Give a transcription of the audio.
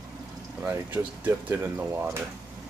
And I just dipped it in the water.